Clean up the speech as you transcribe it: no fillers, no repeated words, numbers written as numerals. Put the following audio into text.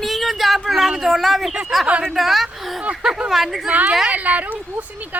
நீங்களும் சாப்பிடலாம், நாங்கள் சொல்லாம சாப்பிட்டுட்டோம், மன்னிச்சுக்கங்க. எல்லாரும் பூசணிக்காய்.